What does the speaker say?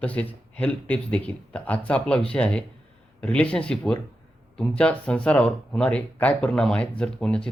तसेच health tips देखील. तर आजचा आपला विषय आहे रिलेशनशिपवर, तुमच्या संसारावर होणारे काय परिणाम आहेत जर कोणाचे.